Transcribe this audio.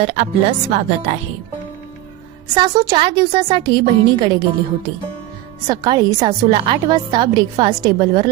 आपलं स्वागत आहे. सासू 4 दिवसासाठी बहिणीकडे गेली होती. सकाळी सासूला 8 वाजता ब्रेकफास्ट टेबलवर.